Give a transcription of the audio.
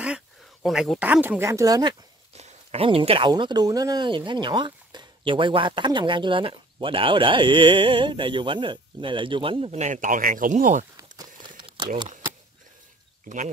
Con này cũng 800 gram trở lên á. Nãy nhìn cái đầu nó, cái đuôi nó nhìn thấy nó nhỏ. Giờ quay qua 800 gram trở lên á. Quá đỡ, quá đỡ. Này vô bánh rồi, này là vô bánh, này toàn hàng khủng không à. Vô. Vô bánh.